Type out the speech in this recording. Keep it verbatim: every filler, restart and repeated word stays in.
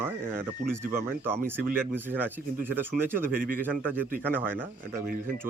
নয়, এটা police department. তো আমি সিভিল অ্যাডমিনিস্ট্রেশন আছি, কিন্তু সেটা শুনেছি ওদের ভেরিফিকেশনটা যেহেতু এখানে হয় না, এটা ভেরিফিকেশন।